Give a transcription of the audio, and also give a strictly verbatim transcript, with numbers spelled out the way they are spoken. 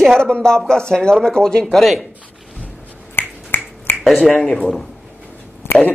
हर बंदा आपका सेमिनार में क्लोजिंग करे, ऐसे आएंगे फॉर्म, ऐसे।